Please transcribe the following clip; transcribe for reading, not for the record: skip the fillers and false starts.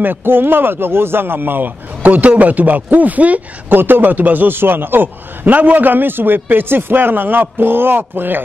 Mais koma bato bakozanga mawa, koto bato bakufi, koto bato bazoswana. Oh, nabwaka misu boye, petit frère na nga propre.